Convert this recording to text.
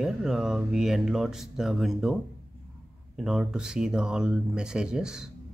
Here we enlarge the window in order to see the all messages.